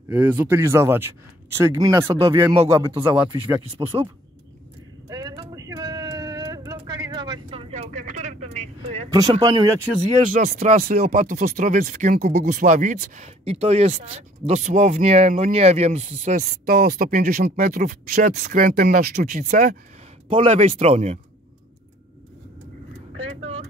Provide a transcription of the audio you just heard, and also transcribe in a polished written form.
Zutylizować. Czy gmina Sadowie mogłaby to załatwić w jakiś sposób? No musimy zlokalizować tą działkę. W którym to miejscu jest? Proszę panią, jak się zjeżdża z trasy Opatów-Ostrowiec w kierunku Bogusławic i to jest dosłownie, no nie wiem, ze 100-150 metrów przed skrętem na Szczucice, po lewej stronie. Czyli to